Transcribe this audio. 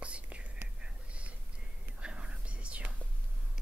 Si tu veux, c'était vraiment l'obsession.